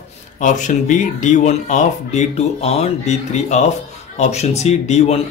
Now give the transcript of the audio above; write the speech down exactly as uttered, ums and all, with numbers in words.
Option B, D one off, D two on, D three off. Option C, D one.